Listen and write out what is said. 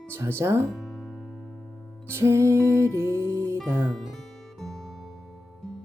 저자 최리랑.